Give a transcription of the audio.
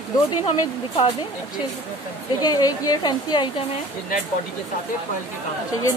दो तीन हमें दिखा दें अच्छे से। देखिए एक ये फैंसी आइटम है, ये नेट बॉडी के साथ है, पर्ल के काम। अच्छा, ये।